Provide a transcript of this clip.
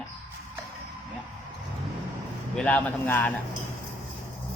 เนี่ย เวลามันทำงานอ่ะ